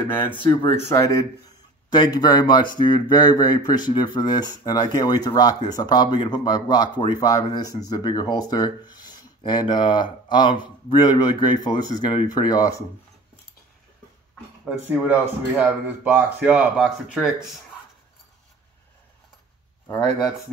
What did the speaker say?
Man, super excited. Thank you very much, dude. Very, very appreciative for this, and I can't wait to rock this. I'm probably going to put my Glock 45 in this since it's a bigger holster, and I'm really, really grateful. This is going to be pretty awesome. Let's see what else we have in this box. Yeah, box of tricks. All right, that's